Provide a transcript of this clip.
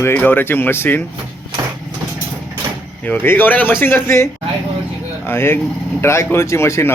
ही गौऱ्याची machine. हे बघ, ही गौऱ्याला machine कसली? हे ड्राय करूची मशीन.